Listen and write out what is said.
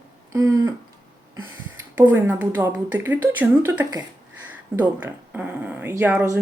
Повинна була бути квітуча, ну то таке. Добре, я розумію.